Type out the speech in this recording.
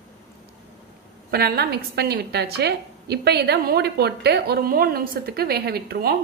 இப்போ நல்லா மிக்ஸ் பண்ணி விட்டாச்சு. இப்போ இதை மூடி போட்டு ஒரு 3 நிமிஷத்துக்கு வேக விட்டுருவோம்.